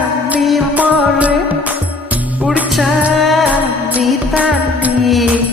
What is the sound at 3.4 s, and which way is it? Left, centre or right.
Music, right.